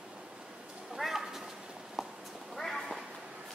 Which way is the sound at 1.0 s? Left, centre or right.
Centre.